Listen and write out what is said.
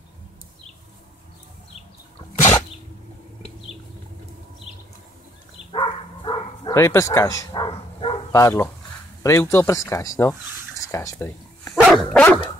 Prej prskáš, Pádlo. Prej u toho prskáš, no. Prskáš prej.